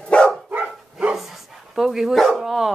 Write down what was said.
Yes. Bogey, what's wrong?